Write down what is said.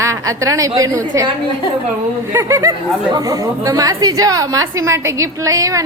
આ ત્રણેય બેનું છે. તો માસી જો, માસી માટે ગિફ્ટ લઈ આવ્યા.